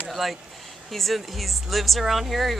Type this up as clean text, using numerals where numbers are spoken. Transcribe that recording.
Like, he's lives around here.